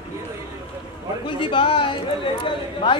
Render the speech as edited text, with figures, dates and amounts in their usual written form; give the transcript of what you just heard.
Rakul ji bye bye.